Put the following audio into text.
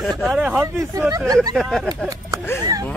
अरे हम भी सोच रहे थे यार।